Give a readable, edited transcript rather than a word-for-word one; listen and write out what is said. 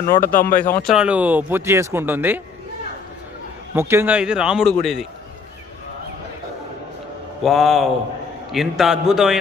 190 సంవత్సరాలు పూర్తి చేసుకుంటుంది. ముఖ్యంగా ఇది రాముడు గుడి. ఇది వావ్, ఇంత అద్భుతమైన.